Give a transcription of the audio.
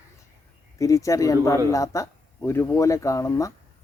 തിരിച്ചറിയാൻ പാടില്ലാത്ത ഒരുപോലെ കാണുന്ന.